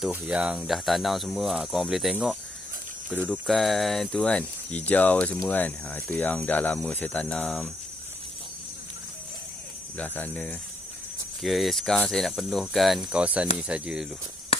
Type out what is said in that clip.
Tu yang dah tanam semua, korang boleh tengok kedudukan tu kan, hijau semua kan. Itu yang dah lama saya tanam. Belah sana. Kira sekarang saya nak penuhkan kawasan ni saja dulu.